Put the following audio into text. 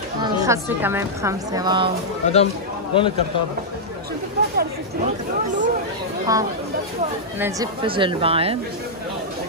الخسة كمان ب5. Wow. آدم وين الكرتابة؟ ها بدنا نجيب فجل بعد.